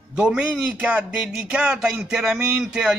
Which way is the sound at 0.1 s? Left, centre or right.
Centre.